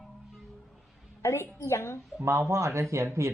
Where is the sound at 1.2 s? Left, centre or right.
Left.